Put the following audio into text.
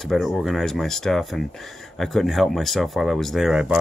To better organize my stuff, and I couldn't help myself while I was there. I bought